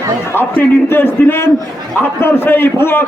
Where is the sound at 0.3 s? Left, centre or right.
Left.